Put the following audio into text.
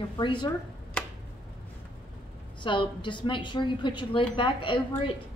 Your freezer. So just make sure you put your lid back over it.